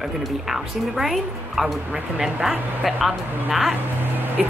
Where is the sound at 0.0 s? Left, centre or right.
Centre.